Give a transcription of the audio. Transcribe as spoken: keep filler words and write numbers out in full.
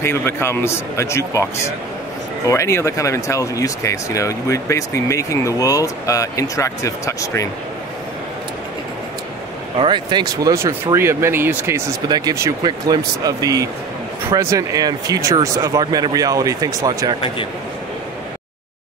Paper becomes a jukebox, or any other kind of intelligent use case. You know, we're basically making the world an interactive touchscreen. All right, thanks. Well, those are three of many use cases, but that gives you a quick glimpse of the present and futures of augmented reality. Thanks a lot, Jack. Thank you.